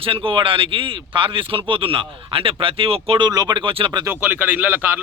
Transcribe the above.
పోవడానికి కారు తీసుకొని పోతున్నా. అంటే ప్రతి ఒక్కడు లోపలికి వచ్చిన ప్రతి ఒక్కరు ఇక్కడ ఇళ్ళ కార్లు.